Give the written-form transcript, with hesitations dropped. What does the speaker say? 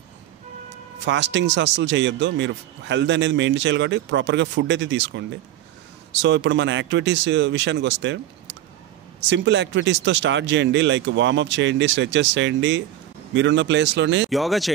Fastings అస్సలు చేయొద్దు. మీరు హెల్త్ అనేది మెయింటైన్ చేయాలి కాబట్టి ప్రాపర్గా ఫుడ్ అయితే తీసుకోండి. సో ఇప్పుడు మన యాక్టివిటీస్ విషయానికి వస్తే సింపుల్ యాక్టివిటీస్తో స్టార్ట్ చేయండి. Like warm up చేయండి, స్ట్రెచెస్ చేయండి, మీరున్న ప్లేస్లోనే యోగా చేయండి.